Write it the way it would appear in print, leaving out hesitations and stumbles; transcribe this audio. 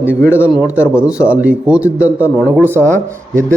ನೀವು ವಿಡಿಯೋದಲ್ಲಿ ನೋಡ್ತಾ ಇರ್ಬೋದು. ಸೊ ಅಲ್ಲಿ ಕೂತಿದ್ದಂಥ ನೊಣಗಳು ಸಹ ಎದ್ದೆ.